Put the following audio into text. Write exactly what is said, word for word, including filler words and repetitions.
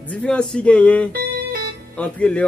Diferans ki genyen antre lè.